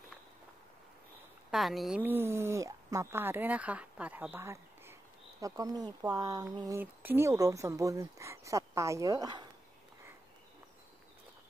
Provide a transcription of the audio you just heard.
ป่านี้มีหมาป่าด้วยนะคะ ป่าแถวบ้าน แล้วก็มีกวาง มีที่นี่อุดมสมบูรณ์สัตว์ป่าเยอะ